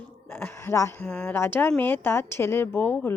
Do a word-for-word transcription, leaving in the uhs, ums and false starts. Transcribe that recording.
রাজার মেয়ে তার ছেলের বউ হলো।